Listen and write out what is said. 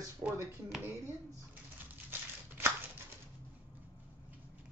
For the Canadiens.